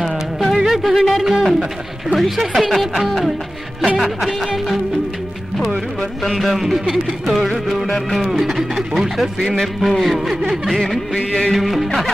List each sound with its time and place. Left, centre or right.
0.0 s music: centre
0.7 s speech: centre
6.2 s speech: centre
11.1 s music of bollywood: left
11.5 s speech: centre